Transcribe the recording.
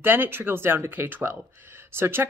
Then it trickles down to K-12. So check